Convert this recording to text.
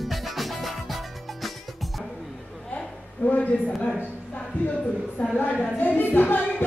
Ẹ wá jẹ salad. Kí ló pè? Salad àti pizza. Èmi kì í bá yín.